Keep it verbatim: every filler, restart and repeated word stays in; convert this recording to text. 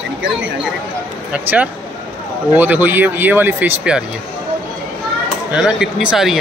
अच्छा वो देखो ये ये वाली फिश प्यारी है, है ना, कितनी सारी है।